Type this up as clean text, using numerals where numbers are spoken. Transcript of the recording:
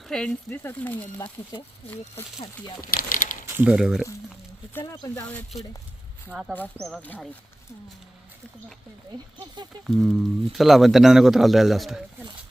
Friends दिसत नाही आहेत बाकीचे, एकच खाती आपल्या. बरोबर. तर चला, आपण जाऊयात पुढे. आता बसतोय बघ भारी. कसं बघतोय ते. चला, आपण त्यांना नको त्रास द्यायला जास्त. चला.